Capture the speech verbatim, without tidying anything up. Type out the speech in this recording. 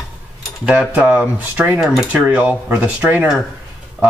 That um, strainer material, or the strainer